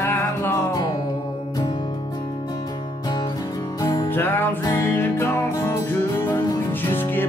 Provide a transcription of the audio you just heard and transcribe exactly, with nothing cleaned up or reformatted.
Long. Time's really gone for good. We just get.